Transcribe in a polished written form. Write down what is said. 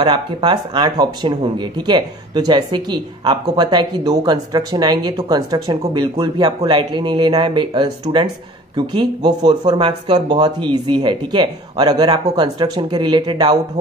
और आपके पास 8 ऑप्शन होंगे, ठीक है। तो जैसे कि आपको पता है कि 2 कंस्ट्रक्शन आएंगे तो कंस्ट्रक्शन को बिल्कुल भी आपको लाइटली नहीं लेना है स्टूडेंट्स, क्योंकि वो 4-4 मार्क्स के और बहुत ही इजी है, ठीक है। और अगर आपको कंस्ट्रक्शन के रिलेटेड डाउट हो।